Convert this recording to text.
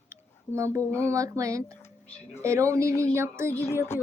Ulan babama bakmayın. Erovni'nin yaptığı gibi yapıyor.